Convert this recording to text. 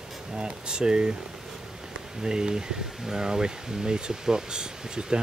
to the, where are we, the meter box, which is down.